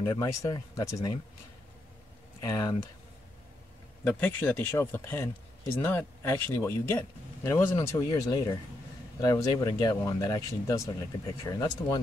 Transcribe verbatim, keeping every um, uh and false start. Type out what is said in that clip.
Nibmeister, that's his name. And the picture that they show of the pen is not actually what you get. And it wasn't until years later that I was able to get one that actually does look like the picture. And that's the one.